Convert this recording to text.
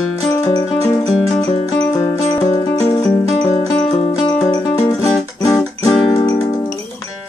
(no speech)